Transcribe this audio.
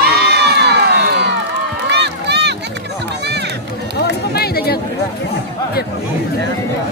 Oh, ini pemain aja.